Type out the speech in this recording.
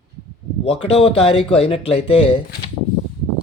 1వ తారీఖు అయినట్లయితే.